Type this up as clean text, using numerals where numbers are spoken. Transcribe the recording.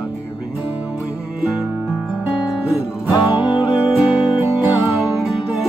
Here in the wind, little older and younger.